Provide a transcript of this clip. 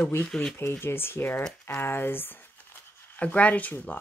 The weekly pages here as a gratitude log.